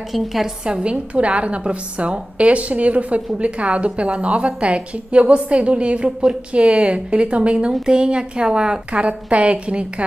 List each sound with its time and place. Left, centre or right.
0.1 s a woman's voice: centre
0.7 s a woman's voice: right